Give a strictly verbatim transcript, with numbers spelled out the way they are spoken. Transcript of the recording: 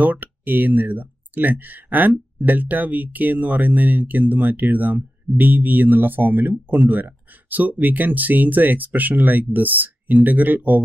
Dot A എന്ന് എഴുതാം അല്ലേ? And delta V K എന്ന് പറയുന്നതിന് എനിക്ക് എന്ത് മാറ്റി എഴുതാം? ഡി വി എന്നുള്ള ഫോമിലും കൊണ്ടുവരാം. So we can change the expression like this: integral over.